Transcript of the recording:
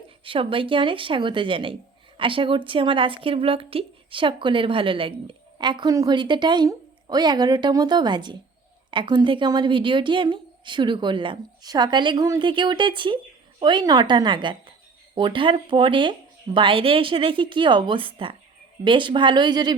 সবাইকে অনেক স্বাগত জানাই। আশা করছি আমার আজকের ব্লগটি সকলের ভালো লাগবে। এখন ঘড়িতে টাইম ওই 11টা মতো বাজে। এখন থেকে আমার ভিডিওটি আমি শুরু করলাম। সকালে ঘুম থেকে উঠেছি ওই 9টা নাগাদ। ওঠার পরে বাইরে এসে দেখি কি অবস্থা, বেশ ভালোই জোরে।